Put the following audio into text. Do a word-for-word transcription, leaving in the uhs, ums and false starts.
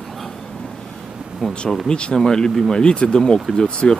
Вон шаурмичная моя любимая. Видите, дымок идет сверху.